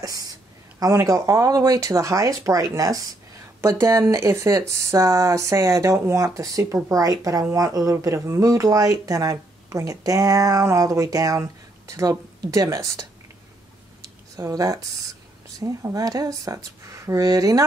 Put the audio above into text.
I want to go all the way to the highest brightness, but then if it's, say I don't want the super bright, but I want a little bit of a mood light, then I bring it down, all the way down to the dimmest. So that's, see how that is? That's pretty nice.